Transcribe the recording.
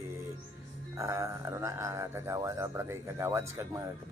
ano na, kagawad, barangay kagawads kag mga